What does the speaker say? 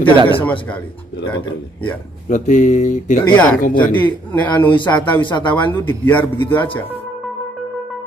Tidak ada sama sekali. Tidak ada. Ya. Berarti tidak liar. Jadi nek anu wisatawan itu dibiar begitu aja.